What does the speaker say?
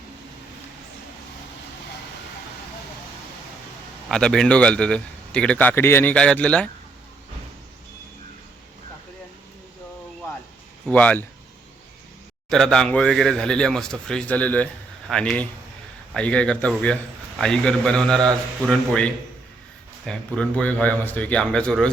आता भेंडो घालतो ते तिकडे. काकडी आणि काय घातलेलं आहे? वाल. तर आता आंघोळ वगैरे झालेली आहे, मस्त फ्रेश झालेलो आहे. आणि आई काय करता बघूया. आई बनवणार आज पुरणपोळी. त्या पुरणपोळी खाऊया मस्तपैकी, आंब्याचा रस.